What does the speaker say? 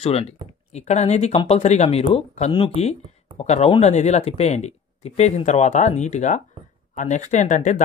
చూడండి, ఇక్కడ అనేది కంపల్సరీగా మీరు కన్నుకి ఒక రౌండ్ అనేది ఇలా తిప్పేయండి. తిప్పేసిన తర్వాత నీట్గా ఆ నెక్స్ట్ ఏంటంటే.